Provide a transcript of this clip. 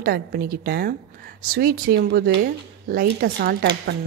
Add பண்ணிக்கிட்டேன். Sweet செய்யும்போது லைட்டாக சால்ட் ஆட் பண்ண.